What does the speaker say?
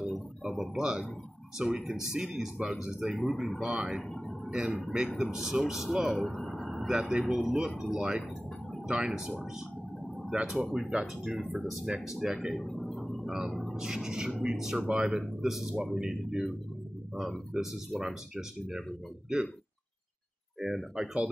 Of a bug, so we can see these bugs as they're moving by and make them so slow that they will look like dinosaurs. That's what we've got to do for this next decade. Should we survive it, this is what we need to do. This is what I'm suggesting to everyone to do. And I call